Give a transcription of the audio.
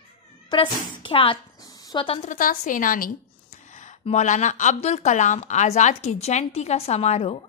प्रख्यात स्वतंत्रता सेनानी मौलाना अब्दुल कलाम आज़ाद की जयंती का समारोह।